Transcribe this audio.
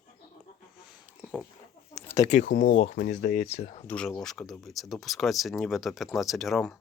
Ну, в таких умовах, мені здається, дуже важко добитися. Допускається нібито 15 грам.